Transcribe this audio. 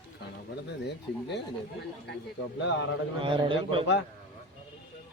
కనపడుతుంది, ఏం సింగే లేదు. 6 అడుగులు. 6 అడుగులు.